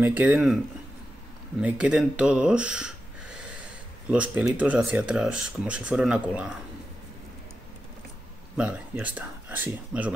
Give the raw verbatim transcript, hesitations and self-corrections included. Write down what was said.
Me queden, me queden todos los pelitos hacia atrás, como si fuera una cola. Vale, ya está, así, más o menos.